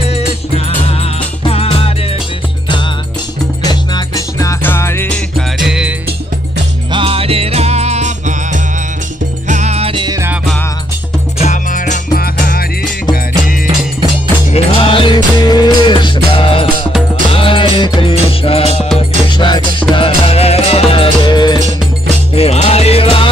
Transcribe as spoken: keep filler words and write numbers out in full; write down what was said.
Krishna, Hare Krishna, Krishna Krishna, Hare Hare, Hare Rama, Hare Rama, Rama Rama, Hare Hare. Hare Krishna, Hare Krishna, Krishna Krishna, Hare Hare, Hare.